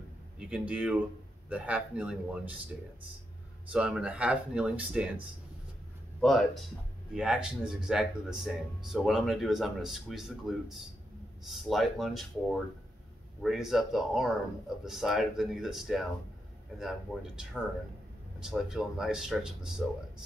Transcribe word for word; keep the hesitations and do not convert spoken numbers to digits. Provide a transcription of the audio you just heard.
You can do the half kneeling lunge stance. So I'm in a half kneeling stance, but the action is exactly the same. So what I'm gonna do is I'm gonna squeeze the glutes, slight lunge forward, raise up the arm of the side of the knee that's down, and then I'm going to turn until I feel a nice stretch of the psoas.